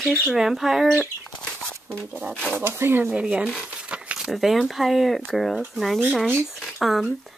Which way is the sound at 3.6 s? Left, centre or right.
Right.